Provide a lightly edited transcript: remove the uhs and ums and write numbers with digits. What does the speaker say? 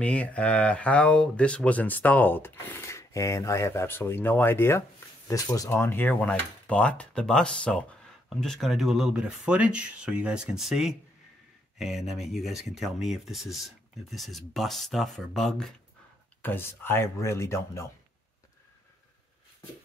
Me how this was installed, and I have absolutely no idea. This was on here when I bought the bus, so I'm just going to do a little bit of footage so you guys can see, and I mean, you guys can tell me if this is bus stuff or bug, because I really don't know.